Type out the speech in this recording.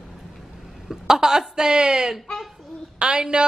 Austin! I know.